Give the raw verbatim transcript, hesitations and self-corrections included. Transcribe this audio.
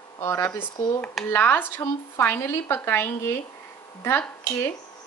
और अब इसको लास्ट हम फाइनली पकाएंगे ढक के।